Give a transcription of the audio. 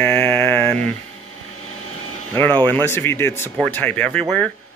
And I don't know, unless if you did support type everywhere.